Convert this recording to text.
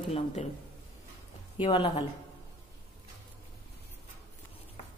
खिलाऊं तेरे को, ये वाला खा ले।